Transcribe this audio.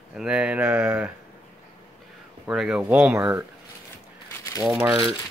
And then, where'd I go? Walmart. Walmart.